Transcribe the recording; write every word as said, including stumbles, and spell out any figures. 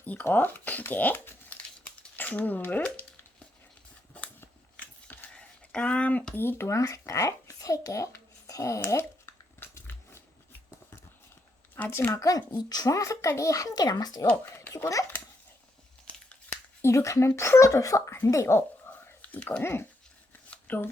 이거 두 개, 둘, 그다음 이 노란 색깔 세 개, 셋. 마지막은 이 주황 색깔이 한 개 남았어요. 이거는 이렇게 하면 풀어져서 안 돼요. 이거는 여기.